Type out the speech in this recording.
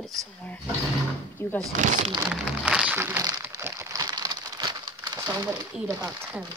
It somewhere. You guys can see him actually eating. So I'm gonna eat about 10.